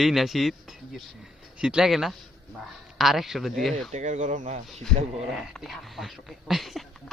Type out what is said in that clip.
এই না শীত, শীত লাগে না? আর 100 দিয়ে। টাকার গরম না, শীত লাগবো।